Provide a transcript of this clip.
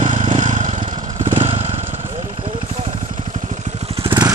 (no speech)